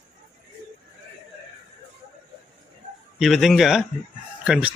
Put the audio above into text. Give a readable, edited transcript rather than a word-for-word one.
ఈ విధంగా కనిపిస్తుంది.